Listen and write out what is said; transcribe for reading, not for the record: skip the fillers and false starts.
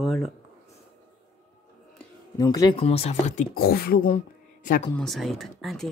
Voilà. Donc là, il commence à avoir des gros flocons. Ça commence à être intéressant.